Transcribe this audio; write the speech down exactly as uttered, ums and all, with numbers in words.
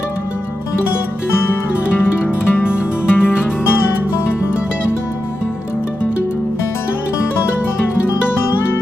(no speech)